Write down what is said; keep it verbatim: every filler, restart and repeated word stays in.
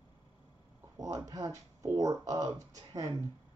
Quad patch four of ten.